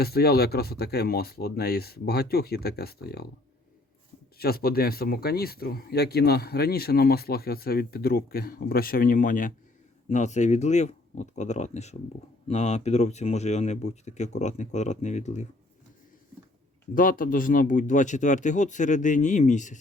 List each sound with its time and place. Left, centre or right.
0.0 s speech: left
4.4 s speech: left
16.9 s speech: left